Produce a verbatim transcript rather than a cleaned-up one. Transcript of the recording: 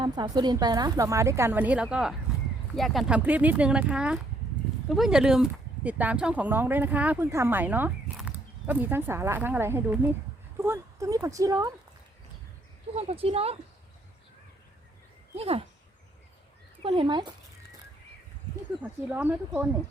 ตามสาวสุรินทร์ไปนะ เรามาด้วยกันวันนี้เราก็ แยกกันทำคลิปนิดนึงนะคะ เพื่อนๆอย่าลืมติดตามช่องของน้องด้วยนะคะเพิ่งทำใหม่เนาะ ก็มีทั้งสาระทั้งอะไรให้ดูนี่ ทุกคนตรงนี้ผักชีล้อม ทุกคนผักชีล้อม นี่ค่ะ ทุกคนเห็นไหม นี่คือผักชีล้อมนะทุกคนนี่